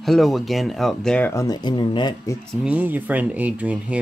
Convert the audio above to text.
Hello again out there on the internet. It's me, your friend Adrian here.